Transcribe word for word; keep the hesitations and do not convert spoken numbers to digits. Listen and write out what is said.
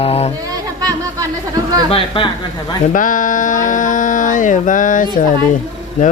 เอ้ยทำป้าเมื่อก่อนนะสนุกเลย บายป้าก่อนใช่ไหม บ๊ายบายบ๊ายบายสวัสดี.